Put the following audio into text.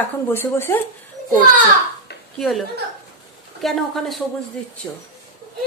এখন বসে বসে করছে। কি হলো, কেন ওখানে সবুজ দিচ্ছ?